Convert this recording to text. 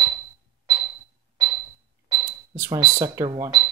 This one is Sector 1.